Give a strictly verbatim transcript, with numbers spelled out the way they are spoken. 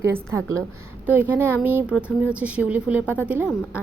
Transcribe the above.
Request থাকলো। তো এখানে আমি প্রথমে হচ্ছে শিউলি ফুলের পাতা দিলাম।